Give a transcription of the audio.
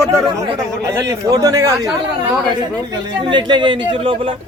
అసలు ఈ ఫోటోనే కాదు ఇది. నిన్ను ఎట్లా చేయనిచ్చారు లోపల?